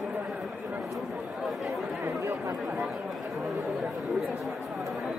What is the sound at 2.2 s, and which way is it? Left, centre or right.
Chatter, right.